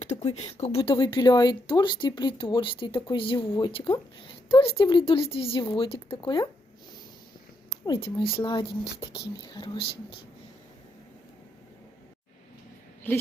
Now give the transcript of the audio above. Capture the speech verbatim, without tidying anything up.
Такой, как будто выпиляет толстый-притолстый такой животик, а? Толстый-притолстый животик такой, а? Ой, эти мои сладенькие такие, хорошенькие.